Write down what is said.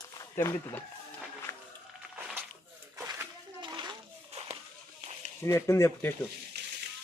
తెంపిస్తుందా? చిన్న ఎట్టుంది చెప్పు టేస్ట్.